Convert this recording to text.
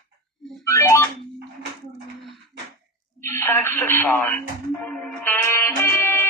Saxophone.